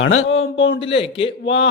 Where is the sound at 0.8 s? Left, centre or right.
Left.